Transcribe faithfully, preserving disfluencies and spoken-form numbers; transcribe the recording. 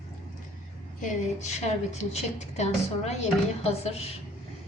Evet, şerbetini çektikten sonra yemeği hazır.